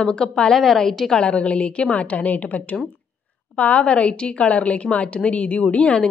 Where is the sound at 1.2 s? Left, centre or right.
Left.